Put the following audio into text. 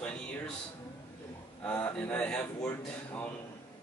20 years, and I have worked on